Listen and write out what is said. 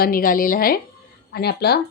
निघालेला आहे आणि आपला.